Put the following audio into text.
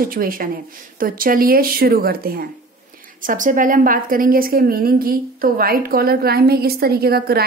Situation है। तो चलिए शुरू करते हैं। सबसे पहले हम बात करेंगे इसके मीनिंग की। तो white collar crime एक इस तरीके का क्राइम।